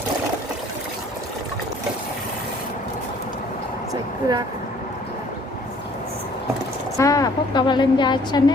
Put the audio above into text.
ใส่เกลือ ค่ะพบกับวรัญญา Channel.